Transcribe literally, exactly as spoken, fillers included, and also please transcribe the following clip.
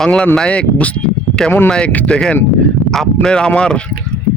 বাংলার নায়ক কেমন নায়ক দেখেন, আপনার আমার।